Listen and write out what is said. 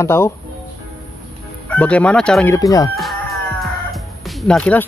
Tahu bagaimana cara ngidupinnya? Nah, kita harus